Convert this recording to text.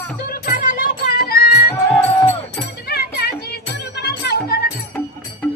सुरू करा लवकर. योजना त्याची सुरू करा लवकर.